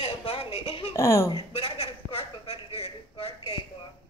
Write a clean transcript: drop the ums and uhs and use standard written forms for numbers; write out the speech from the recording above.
A bonnet. Oh. But I got a scarf up under there. The scarf came off.